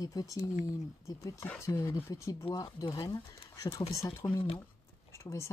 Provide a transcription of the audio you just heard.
Des petits bois de renne. Je trouvais ça trop mignon. Je trouvais ça.